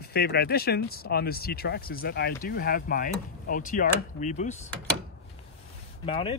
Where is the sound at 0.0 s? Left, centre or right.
Left.